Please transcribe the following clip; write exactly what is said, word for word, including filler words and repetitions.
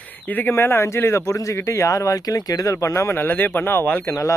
இதுக்கு மேலே அஞ்சலி இதை புரிஞ்சுக்கிட்டு யார் வாழ்க்கையிலும் கெடுதல் பண்ணாமல் நல்லதே பண்ணால் அவள் வாழ்க்கை நல்லா.